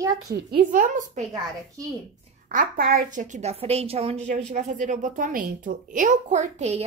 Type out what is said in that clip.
E aqui, e vamos pegar aqui a parte aqui da frente, onde a gente vai fazer o abotoamento. Eu cortei